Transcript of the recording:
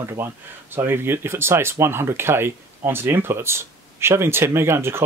1. So if it says 100k onto the inputs, shoving 10 megohms across